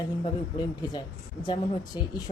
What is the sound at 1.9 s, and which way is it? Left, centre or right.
Speech, centre.